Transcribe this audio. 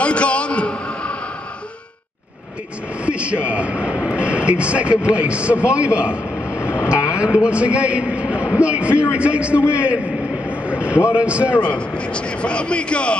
Ocon. It's Fisher. In second place, Survivor. And once again, Night Fury takes the win. Well done, Sarah. Big cheer for Amika.